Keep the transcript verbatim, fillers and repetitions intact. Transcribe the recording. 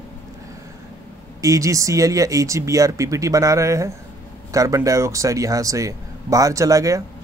ए जी C L या A G B R P P T बना रहे हैं। कार्बन डाइऑक्साइड यहाँ से बाहर चला गया।